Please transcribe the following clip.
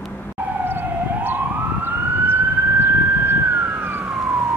(no speech)